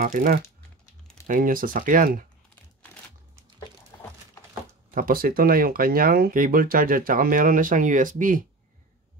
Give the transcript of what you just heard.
Makina ng inyong sasakyan. Tapos ito na yung kanyang cable charger, tsaka meron na siyang USB.